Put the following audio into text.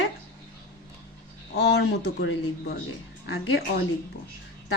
Or মতো করে লিখবো, আগে আগে অ লিখবো।